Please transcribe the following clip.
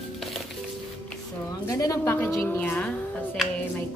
So, ang ganda ng packaging niya kasi may